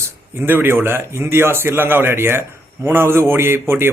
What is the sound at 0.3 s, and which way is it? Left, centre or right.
Speech, right.